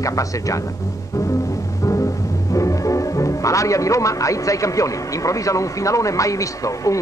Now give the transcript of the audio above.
Passeggiata. Ma l'aria di Roma aizza i campioni, improvvisano un finalone mai visto, un